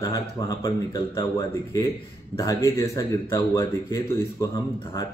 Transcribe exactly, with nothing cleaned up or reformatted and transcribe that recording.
पदार्थ वहां पर निकलता हुआ दिखे, धागे जैसा गिरता हुआ दिखे, तो इसको हम धात।